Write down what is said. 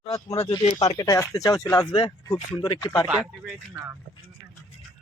তোমরা যদি এই পার্কেটায় আসতে চাও চলে আসবে, খুব সুন্দর একটি পার্কে।